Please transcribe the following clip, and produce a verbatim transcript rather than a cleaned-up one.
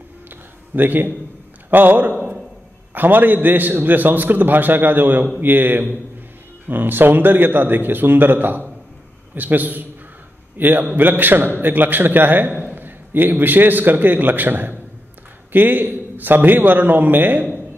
देखिए, और हमारे ये देश, ये संस्कृत भाषा का जो ये सौंदर्यता देखिए, सुंदरता, इसमें ये विलक्षण एक लक्षण क्या है, ये विशेष करके एक लक्षण है कि सभी वर्णों में।